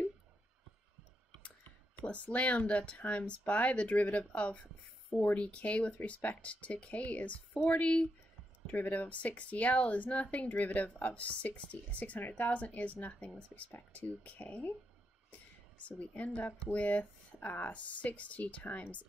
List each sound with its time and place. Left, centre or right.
2.0 s speech: left
13.9 s speech: left
15.8 s speech: left
17.7 s speech: left